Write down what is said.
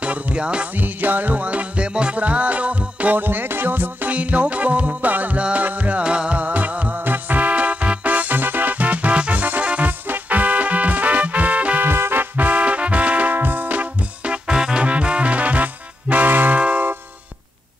Porque así ya lo han demostrado con hechos y no con palabras.